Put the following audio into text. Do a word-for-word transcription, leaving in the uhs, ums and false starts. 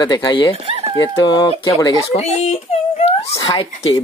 देखा ये ये तो क्या बोलेगा इसको, साइड के।